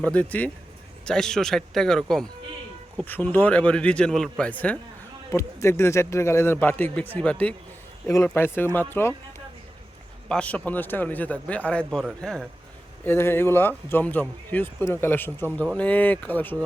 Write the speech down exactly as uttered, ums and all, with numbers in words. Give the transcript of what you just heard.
আমরা দিচ্ছি চারশো ষাট টাকার কম। খুব সুন্দর এবার রিজনেবল প্রাইস। হ্যাঁ, প্রত্যেক দিনে চারটে কালার বাটিক, বেক্সি বাটিক, এগুলোর প্রাইস থাকবে মাত্র পাঁচশো পঞ্চাশ টাকার নিচে থাকবে, আড়াই ভরের। হ্যাঁ, এই দেখেন এগুলো জমজম, হিউজ পরিমাণ কালেকশন, জমজম অনেক কালেকশন।